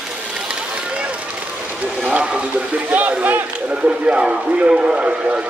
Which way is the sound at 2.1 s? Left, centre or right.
Centre.